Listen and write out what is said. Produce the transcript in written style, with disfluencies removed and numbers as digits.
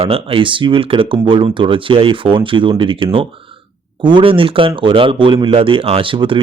ICUവിൽ കിടക്കുമ്പോഴും തുടർച്ചയായി ഫോൺ ചെയ്തുകൊണ്ടിരിക്കുന്നു. കൂടെ നിൽക്കാൻ ഒരാൾ പോലുമില്ലാതെ ആശുപത്രിയിൽ.